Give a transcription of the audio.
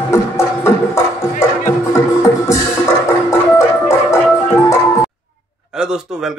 Hello दोस्तों, welcome.